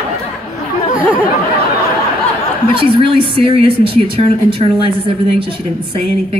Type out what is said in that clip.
But she's really serious and she internalizes everything, so she didn't say anything.